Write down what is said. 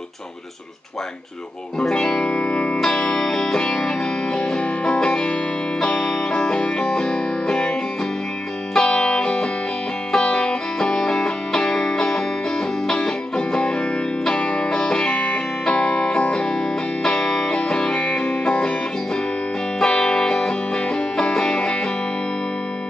Tone with a sort of twang to the whole.